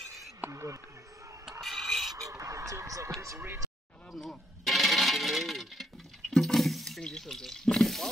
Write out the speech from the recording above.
In terms of his rate.